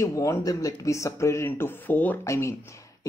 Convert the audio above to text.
Want them like to be separated into four, I mean